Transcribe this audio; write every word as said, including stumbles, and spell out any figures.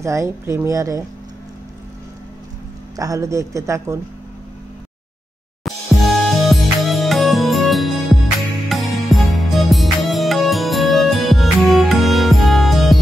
যাই প্রিমিয়ারে, তাহলে দেখতে থাকুন।